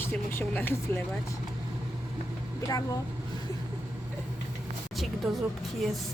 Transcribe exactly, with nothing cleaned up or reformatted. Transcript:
Musiał rozlewać. Brawo. Cik do zupki jest.